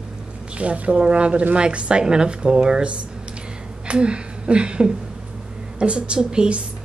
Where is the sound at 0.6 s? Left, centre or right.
Right.